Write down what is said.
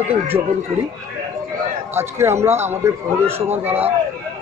উদযাপন করি। আজকে আমরা আমাদের পৌরসভা দ্বারা।